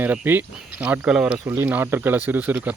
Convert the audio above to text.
நிரப்பி ஆட்களை வர சொல்லி நாற்றுக்களை சிறு சிறு.